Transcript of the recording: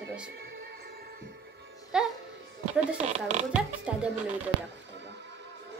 დროს. და როდესაც გავიღვიძებთ, დადებული ვიდეო დაგვხვდება.